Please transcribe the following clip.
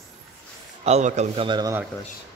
Al bakalım kameraman arkadaş.